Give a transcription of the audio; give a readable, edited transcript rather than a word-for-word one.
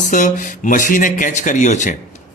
મશીને catch કર્યો છે.